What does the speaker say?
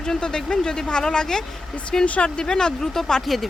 পর্যন্ত দেখবেন, যদি ভালো লাগে স্ক্রিনশট দিবেন আর দ্রুত পাঠিয়ে দিবেন।